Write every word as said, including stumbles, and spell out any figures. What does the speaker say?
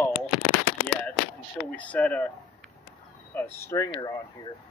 Yet until we set a, a stringer on here.